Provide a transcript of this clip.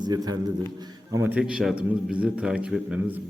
yeterlidir. Ama tek şartımız bizi takip etmeniz.